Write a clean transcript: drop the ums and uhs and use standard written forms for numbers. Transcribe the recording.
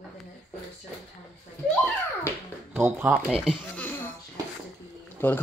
Within it for a certain time frame. Don't pop it. And Josh has to be. Don't.